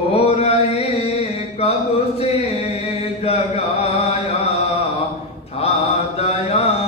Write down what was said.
रहे कब से जगाया था दया।